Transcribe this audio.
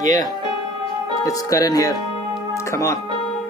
Yeah, it's Karan here. Come on.